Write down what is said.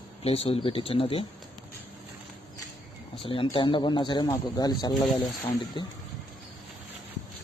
Place వదిలిపెట్టి చిన్నది. అసలు ఎంత ఎండ పడినా సరే మాకు గాలి చల్లగాలి వస్తూ ఉండిద్ది.